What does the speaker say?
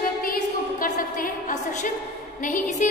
व्यक्ति इसको कर सकते हैं, अशिक्षित नहीं। इसी।